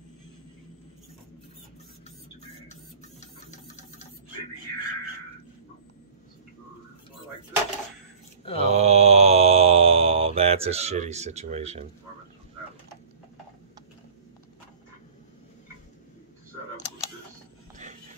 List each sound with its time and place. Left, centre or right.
2.7 s printer: left
8.5 s mantra: centre